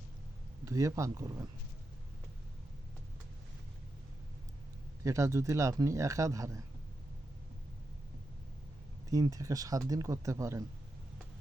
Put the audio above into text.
ধুয়ে পান করবেন। এটা যদি আপনি একাধারে 3 থেকে 7 দিন করতে পারেন।